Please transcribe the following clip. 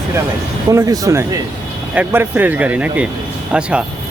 কোনো কিছু নাই, একবারে ফ্রেশ গাড়ি নাকি? আচ্ছা।